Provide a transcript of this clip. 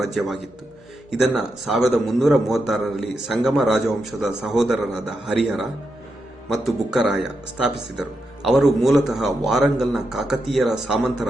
ರಾಜ್ಯವಾಗಿತ್ತು. ಇದನ್ನು 1336ರಲ್ಲಿ ಸಂಗಮ ರಾಜವಂಶದ ಸಹೋದರರಾದ ಹರಿಹರ ಮತ್ತು ಬುಕ್ಕರಾಯ ಸ್ಥಾಪಿಸಿದರು. ಅವರು ಮೂಲತಃ ವಾರಂಗಲ್ನ ಕಾಕತೀಯರ ಸಾಮಂತರ.